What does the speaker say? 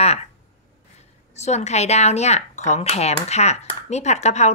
ส่วนไข่ดาวเนี่ยของแถมค่ะ มีผัดกะเพรา